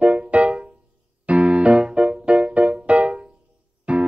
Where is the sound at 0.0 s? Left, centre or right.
Right.